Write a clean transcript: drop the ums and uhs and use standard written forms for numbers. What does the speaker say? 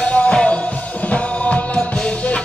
Come on, let's.